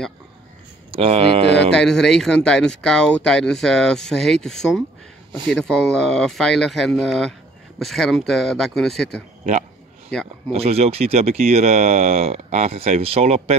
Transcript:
Ja. Niet tijdens regen, tijdens kou, tijdens hete zon. Dat ze in ieder geval veilig en beschermd daar kunnen zitten. Ja. Ja, mooi. En zoals je ook ziet heb ik hier aangegeven solar panel.